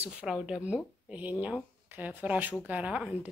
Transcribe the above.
ሱፍራው ደግሞ ይሄኛው ከፍራሹ ጋራ አንድ።